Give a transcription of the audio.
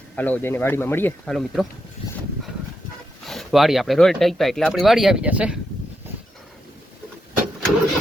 હાલો, જઈને વાડીમાં મળીએ. હાલો મિત્રો, વાડી આપણે રોડ ટાઈપ એટલે આપણી વાડી આવી જશે.